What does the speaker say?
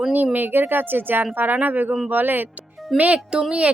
উনি মেঘের কাছে যান। ফারহানা বেগম বলে, মেঘ, তুমি।